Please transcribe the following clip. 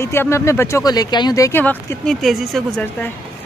थी, अब मैं अपने बच्चों को लेके आई हूँ। देखें वक्त कितनी तेज़ी से गुजरता है।